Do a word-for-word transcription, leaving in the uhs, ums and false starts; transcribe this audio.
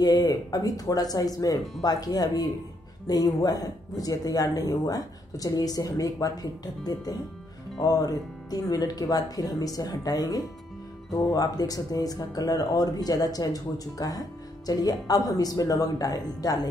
ये अभी थोड़ा सा इसमें बाकी है, अभी नहीं हुआ है, भुजिया तैयार नहीं हुआ है। तो चलिए इसे हम एक बार फिर ढक देते हैं और तीन मिनट के बाद फिर हम इसे हटाएंगे। तो आप देख सकते हैं इसका कलर और भी ज़्यादा चेंज हो चुका है। चलिए अब हम इसमें नमक डालेंगे।